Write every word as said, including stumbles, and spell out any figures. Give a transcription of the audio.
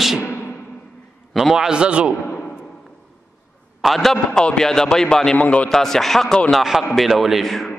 شي. نو معززو، ادب او بې ادبۍ باندې موږ او تاسې حق او ناحق بیلولی شو.